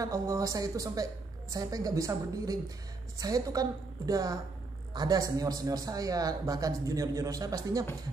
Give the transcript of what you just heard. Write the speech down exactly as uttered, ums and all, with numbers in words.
Allah, saya itu sampai saya sampai nggak bisa berdiri. Saya itu kan udah ada senior-senior saya, bahkan junior-junior saya pastinya.